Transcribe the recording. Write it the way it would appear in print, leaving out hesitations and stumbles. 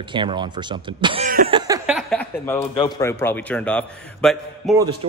Camera on for something. My little GoPro probably turned off. But moral of the story.